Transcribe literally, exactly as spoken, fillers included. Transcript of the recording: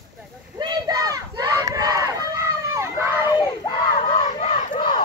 Linda! Sempre! Mai! Tavagnacco!